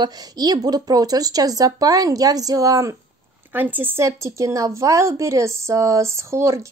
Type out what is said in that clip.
И буду пробовать. Он сейчас запаян. Я взяла антисептики на Wildberries с